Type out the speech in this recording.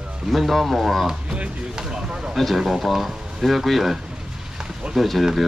毋免多问啦。那一个500，你要几个？买一个。